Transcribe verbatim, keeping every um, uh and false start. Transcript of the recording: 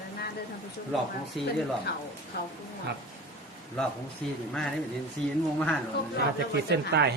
ารณาเด้อท่านผู้ชม รอบของซีด้วยรอบ เขาเขาคุ้ม ครับ รอบของซีนี่มาได้เป็นซีมันบ่มาหรอก เราจะขีดเส้นใต้